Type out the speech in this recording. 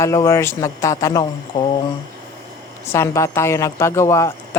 Followers nagtatanong kung saan ba tayo nagpagawa.